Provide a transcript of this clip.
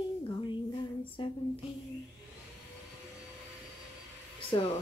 Going on 17. So.